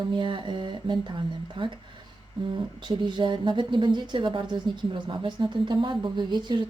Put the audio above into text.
Mentalnym, tak? Czyli, że nawet nie będziecie za bardzo z nikim rozmawiać na ten temat, bo wy wiecie, że